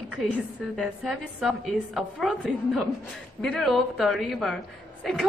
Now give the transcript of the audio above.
Is that Sebitseom is a float in the middle of the river. Second.